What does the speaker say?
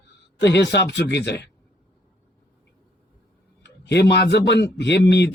तर हे साफ चुकीचं आहे. हे माझं पण हे मी.